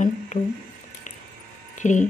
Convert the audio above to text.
1 2 3।